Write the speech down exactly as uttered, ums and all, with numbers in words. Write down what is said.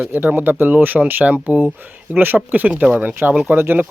এটার মধ্যে আপনি লোশন, শ্যাম্পু এগুলো সব কিছু নিতে পারবেন ট্রাভেল করার জন্য।